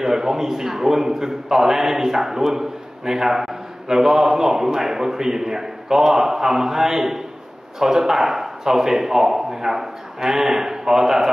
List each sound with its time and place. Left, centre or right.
0.0 s a man's voice: centre